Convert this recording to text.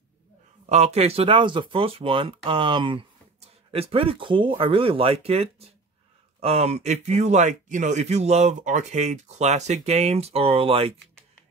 Okay, so that was the first one. It's pretty cool. I really like it. If you like, you know, if you love arcade classic games or like,